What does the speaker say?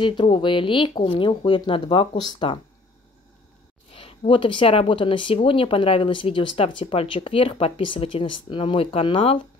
Литровая лейка у меня уходит на 2 куста. Вот и вся работа на сегодня. Понравилось видео, ставьте пальчик вверх, подписывайтесь на мой канал.